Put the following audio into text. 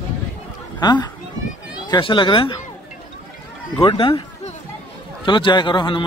हाँ कैसे लग रहे हैं? गुड ना? चलो जय करो हनुमान।